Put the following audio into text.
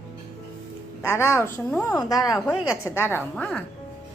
দাঁড়াও শোনো, দাঁড়াও, হয়ে গেছে, দাঁড়াও মা।